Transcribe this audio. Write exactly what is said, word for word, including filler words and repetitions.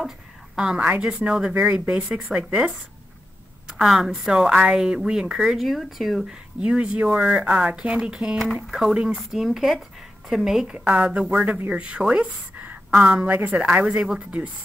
Um, I just know the very basics like this. Um, so I we encourage you to use your uh, candy cane coding STEAM kit to make uh, the word of your choice. Um, like I said, I was able to do